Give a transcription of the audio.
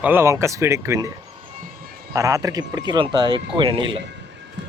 మళ్ళీ వంక స్పీడ్ ఎక్కువైంది. ఆ రాత్రికి ఇప్పటికీ కొంత ఎక్కువైన నీళ్ళు.